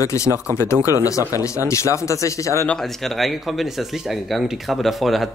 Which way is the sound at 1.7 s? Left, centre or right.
Left.